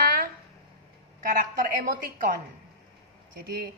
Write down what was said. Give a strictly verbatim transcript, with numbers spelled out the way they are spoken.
Karakter emoticon. Jadi